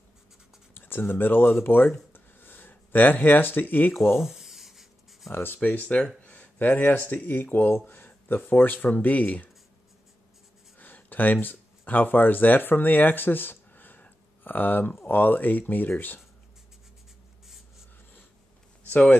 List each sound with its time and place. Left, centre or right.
0.7 s speech: left
2.1 s a sound: left
4.1 s rub: centre
5.3 s speech: left
5.6 s speech: left
10.8 s speech: left